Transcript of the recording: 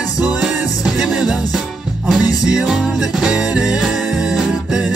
Eso es que me das ambición de quererte.